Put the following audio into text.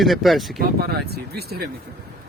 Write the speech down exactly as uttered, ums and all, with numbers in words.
Ціни персиків. Папараці, двісті гривень.